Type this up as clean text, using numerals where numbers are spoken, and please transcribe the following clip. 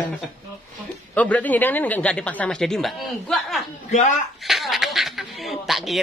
Oh, berarti jenengan ini enggak dipaksa Mas Dedi, Mbak? Enggak lah. Enggak. Tak kira.